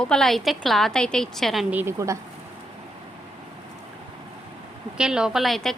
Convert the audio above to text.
లోపల అయితే క్లాత్ అయితే ఇచ్చారండి ఇది కూడా. ఓకే, లోపల అయితే.